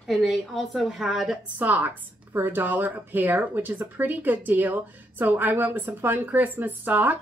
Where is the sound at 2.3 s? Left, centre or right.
Right.